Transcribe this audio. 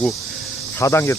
4단계.